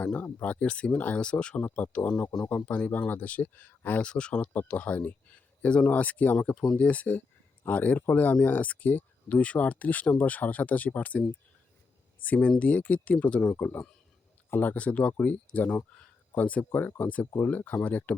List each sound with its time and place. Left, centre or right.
0.0 s speech: left
4.1 s speech: centre
6.5 s speech: centre
6.7 s speech: left
12.2 s speech: left
14.5 s speech: left